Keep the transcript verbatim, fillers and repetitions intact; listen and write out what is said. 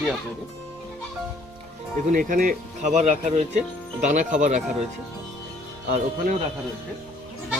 আপনাকে। দেখুন, এখানে খাবার রাখা রয়েছে, দানা খাবার রাখা রয়েছে, আর ওখানেও রাখা রয়েছে।